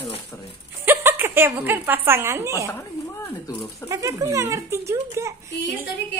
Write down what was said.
Lobsternya. Kayak bukan pasangannya ya. Pasangannya gimana tuh lobster? Tapi aku nggak ngerti juga. Iya, tadi kayak.